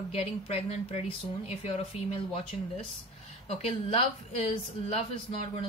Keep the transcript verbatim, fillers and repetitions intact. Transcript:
Getting pregnant pretty soon if you're a female watching this. Okay, love is love is not going to